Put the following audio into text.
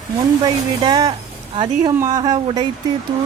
முன்பை விட அதிகமாக உடைத்து.